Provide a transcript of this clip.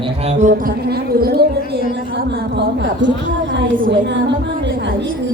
นะครับ รวมทั้งคณะครูและลูกนักเรียนนะคะมาพร้อมกับชุดผ้าไทยสวยงามมากๆเลยค่ะนี่คือ